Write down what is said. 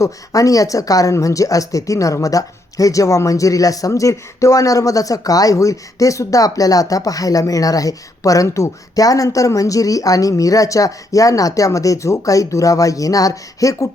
आणि याचं कारण म्हणजे असते ती नर्मदा. हे जेव्हा मंजिरीला समजेल तेव्हा नर्मदाचं काय होईल ते सुद्धा आपल्याला आता पाहायला मिळणार आहे. परंतु त्यानंतर मंजिरी आणि मीराच्या या नात्यामध्ये जो काही दुरावा येणार हे कुठं.